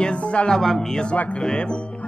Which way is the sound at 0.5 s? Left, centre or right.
Centre.